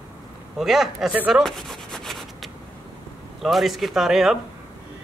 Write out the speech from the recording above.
हो गया, ऐसे करो और इसकी तारें अब।